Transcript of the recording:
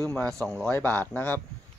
มา 200 บาทนะครับ